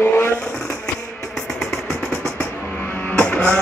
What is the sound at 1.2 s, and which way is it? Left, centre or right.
Music, centre.